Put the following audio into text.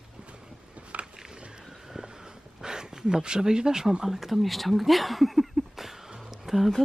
Dobrze, wejść weszłam, ale kto mnie ściągnie? Ta, ta,